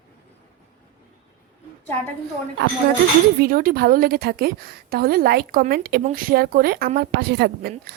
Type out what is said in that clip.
চাটা কিন্তু অনেক। আপনাদের যদি ভিডিওটি ভালো লেগে থাকে তাহলে লাইক, কমেন্ট এবং শেয়ার করে আমার পাশে থাকবেন।